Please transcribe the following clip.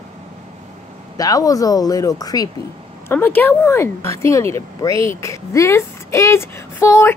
That was a little creepy. I'm gonna get one. I think I need a break. This is for